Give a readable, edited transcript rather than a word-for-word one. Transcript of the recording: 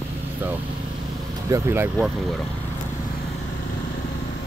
So definitely like working with them.